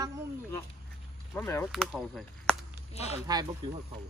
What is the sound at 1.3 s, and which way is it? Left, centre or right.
Speech, centre.